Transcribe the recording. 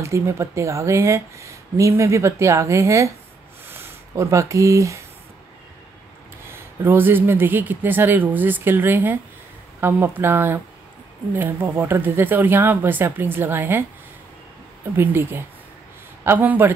मालती में पत्ते आ गए हैं, नीम में भी पत्ते आ गए हैं। और बाकी रोज़ेज़ में देखिए कितने सारे रोज़ेज़ खिल रहे हैं। हम अपना वाटर देते थे। और यहाँ सैपलिंग्स लगाए हैं भिंडी के। अब हम बढ़ते।